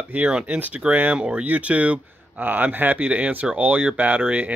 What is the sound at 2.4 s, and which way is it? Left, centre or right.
Speech, right.